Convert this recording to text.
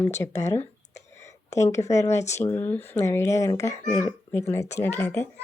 చెప్పారు. Thank you for watching. నా video కనుక మీకు నచ్చినట్లయితే.